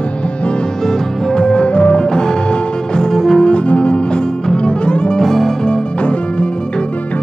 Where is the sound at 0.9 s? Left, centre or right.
Left.